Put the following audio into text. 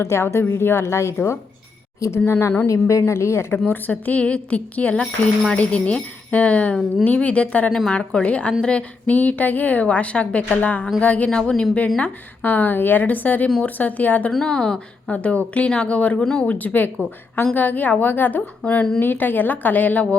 ಯಾವುದು ವಿಡಿಯೋ ಅಲ್ಲ ಇದು. ಇದನ್ನು ನಾನು ನಿಂಬೆಹಣ್ಣಲ್ಲಿ 2-3 ಸತಿ ತಿಕ್ಕಿ ಎಲ್ಲ ಕ್ಲೀನ್ ಮಾಡಿದ್ದೀನಿ. ನೀವು ಇದೇ ಥರನೇ ಮಾಡ್ಕೊಳ್ಳಿ. ಅಂದರೆ ನೀಟಾಗಿ ವಾಶ್ ಆಗಬೇಕಲ್ಲ, ಹಾಗಾಗಿ ನಾವು ನಿಂಬೆಹಣ್ಣ 2 ಸರಿ 3 ಸತಿ ಆದ್ರೂ ಅದು ಕ್ಲೀನ್ ಆಗೋವರೆಗೂ ಉಜ್ಜಬೇಕು. ಹಾಗಾಗಿ ಅವಾಗ ಅದು ನೀಟಾಗಿ ಎಲ್ಲ ಕಲೆ ಎಲ್ಲ.